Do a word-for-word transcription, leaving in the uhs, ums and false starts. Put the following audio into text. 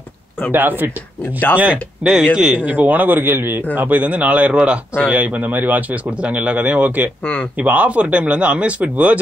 டாஃபிட். டாஃபிட். டேய் விக்கி, இப்போ உனக்கு ஒரு கேள்வி. அப்ப இது வந்து நாலாயிரம் ரூபாடா, சரியா? இப்போ இந்த மாதிரி வாட்ச் ஃபேஸ் கொடுத்துட்டாங்க, எல்லா கதையும் ஓகே. இப்போ ஆஃபர் டைம்ல வந்து அமேஸ்ஃபிட் வேர்ஜ்.